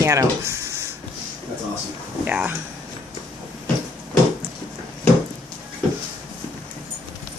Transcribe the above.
Piano. That's awesome. Yeah.